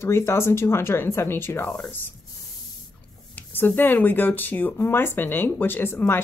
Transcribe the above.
$3,272. So then we go to my spending, which is my